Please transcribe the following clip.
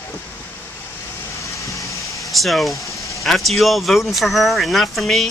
So, after you all voting for her and not for me,